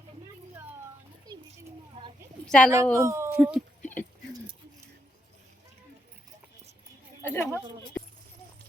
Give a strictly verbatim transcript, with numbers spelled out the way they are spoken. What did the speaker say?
ચાલો.